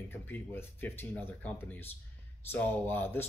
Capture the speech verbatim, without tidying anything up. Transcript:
Compete with fifteen other companies. So uh, this